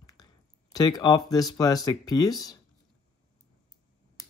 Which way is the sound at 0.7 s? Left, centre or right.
Centre.